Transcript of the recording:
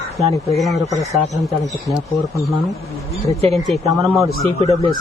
దానికి ప్రజలందరూ కూడా సహకరించాలని చెప్పి నేను కోరుకుంటున్నాను. ప్రత్యేకించి కమనమాడు సిపిడబ్ల్యూ.